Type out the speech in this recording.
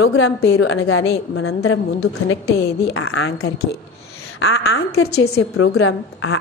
Programme పేరు అనగానే మనందరం ముందు కనెక్ట్ అయ్యేది ఆ యాంకర్కే. ఆ యాంకర్ చేసే ప్రోగ్రాం, ఆ